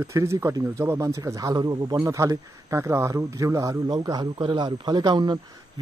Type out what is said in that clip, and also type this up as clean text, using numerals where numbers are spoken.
3G कटिङहरू जब मान्छेका झालहरू अब बन्न थाले, काँक्राहरू, घिउलाहरू, लौकाहरू, करेलाहरू फलेका हुन्नन्।